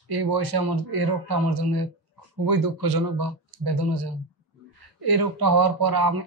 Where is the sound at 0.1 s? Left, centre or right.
Right.